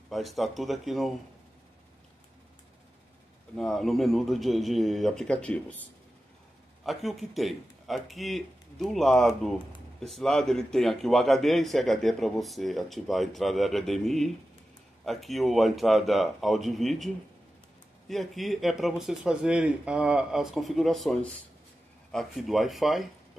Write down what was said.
Vai estar tudo aqui no menu de aplicativos. Aqui o que tem? Aqui do lado, esse lado ele tem aqui o HD, esse HD é para você ativar a entrada HDMI. Aqui a entrada áudio e vídeo. E aqui é para vocês fazerem as configurações. Aqui do Wi-Fi,